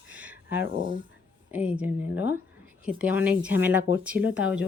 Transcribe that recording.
আর ও এই জন্য খেতে অনেক ঝামেলা করছিল, তাও।